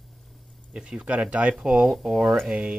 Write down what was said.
If you've got a dipole or a